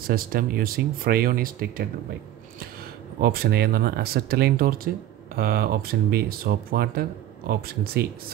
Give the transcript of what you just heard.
System using freon is detected by. Option A എന്ന് പറഞ്ഞാൽ acetylene torch, option B soap water, option C.